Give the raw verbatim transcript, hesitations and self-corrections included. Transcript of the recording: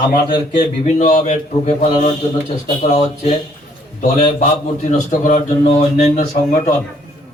আমাদেরকে বিভিন্নভাবে ট্রুপে পালানোর জন্য চেষ্টা করা হচ্ছে, দলের ভাবমূর্তি নষ্ট করার জন্য অন্যান্য সংগঠন।